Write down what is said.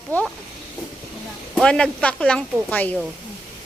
Po? O nagpack lang po kayo?